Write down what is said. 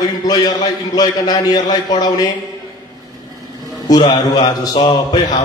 इम्प्लोइहरूलाई, इम्प्लोइका नानीहरूलाई पढाउने कुराहरू आज सबै।